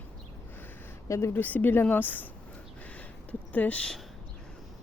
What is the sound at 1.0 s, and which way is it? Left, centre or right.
Speech, left.